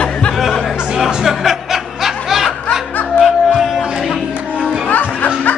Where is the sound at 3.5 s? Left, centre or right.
Centre.